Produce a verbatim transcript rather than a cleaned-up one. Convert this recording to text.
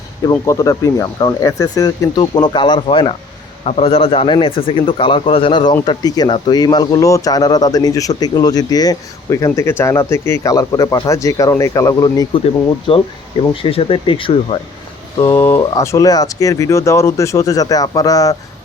এবং কতটা প্রিমিয়াম। কারণ এসএস এর কিন্তু কোনো কালার হয় না। আপনারা যারা জানেন, এসএসএ কিন্তু কালার করা যায় না, রংটা টিকে না। তো এই মালগুলো চায়নারা তাদের নিজস্ব টেকনোলজি দিয়ে ওইখান থেকে, চায়না থেকেই কালার করে পাঠায়, যে কারণে এই কালারগুলো নিখুঁত এবং উজ্জ্বল এবং সেই সাথে টেকসই হয়। তো আসলে আজকের ভিডিও দেওয়ার উদ্দেশ্য হচ্ছে যাতে আপনারা